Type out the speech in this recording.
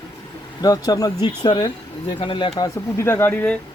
এটা হচ্ছে আপনার জিক্সারের, যেখানে লেখা আছে প্রতিটা গাড়ির।